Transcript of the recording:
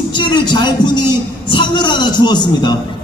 숙제를 잘 푸니 상을 하나 주었습니다.